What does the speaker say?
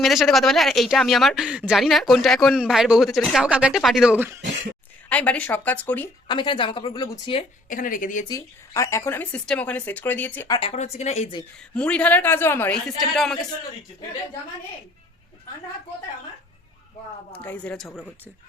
মেয়েদের সাথে কথা বলে। আর এইটা আমি আমার জানি না কোনটা এখন ভাইয়ের বউ হতে চলেছে, তাও কাউকে একটা পাঠিয়ে দেবো। আমি বাড়ির সব কাজ করি। আমি এখানে জামা কাপড়গুলো গুছিয়ে এখানে রেখে দিয়েছি, আর এখন আমি সিস্টেম ওখানে সেট করে দিয়েছি। আর এখন হচ্ছে কিনা এই যে মুড়ি ঢালার কাজও আমার, এই সিস্টেমটাও আমাকে। গাইজ, এরা ঝগড়া করছে।